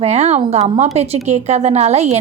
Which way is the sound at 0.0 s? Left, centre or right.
Right.